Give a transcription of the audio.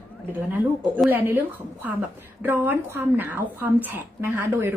ดึกแล้วนะลูกดูแลในเรื่องของความแบบร้อนความหนาวความแฉะนะคะ โดย